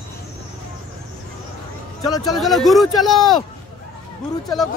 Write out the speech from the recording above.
चलो चलो चलो गुरु चलो, गुरु चलो।